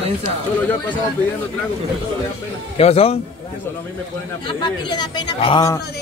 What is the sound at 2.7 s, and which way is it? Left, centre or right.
Speech, left.